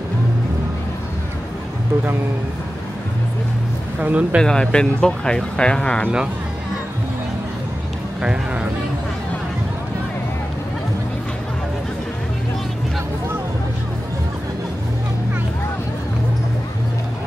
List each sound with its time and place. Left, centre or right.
4.0 s speech: right
4.4 s speech: centre